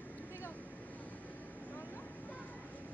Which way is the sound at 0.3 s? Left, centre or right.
Left.